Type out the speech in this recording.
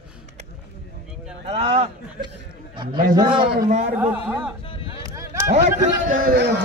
मज़ेदार मार।